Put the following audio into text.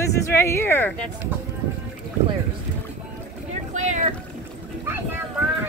This is right here. That's Claire's. Here, Claire. That's not mine.